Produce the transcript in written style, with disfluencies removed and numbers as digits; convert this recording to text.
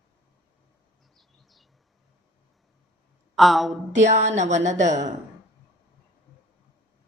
ಆ ಉದ್ಯಾನವನದ.